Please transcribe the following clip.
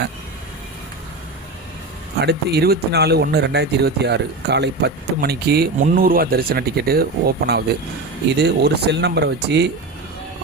அடுத்து 24/1/2026 காலை 10 மணிக்கு 300 ரூவா தரிசன டிக்கெட்டு ஓப்பன் ஆகுது. இது ஒரு செல் நம்பரை வச்சு.